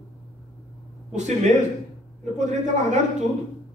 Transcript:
Por si mesmo, ele poderia ter largado tudo.